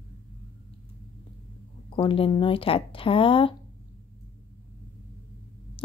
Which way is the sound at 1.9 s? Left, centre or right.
Left.